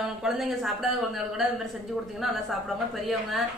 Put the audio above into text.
குழந்தைங்க சாப்பிடாத குழந்தைங்களுக்கு கூட இது மாதிரி செஞ்சு கொடுத்தீங்கன்னா நல்லா சாப்பிடுவாங்க. பெரியவங்க.